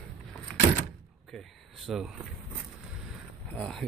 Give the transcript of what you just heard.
Okay, so.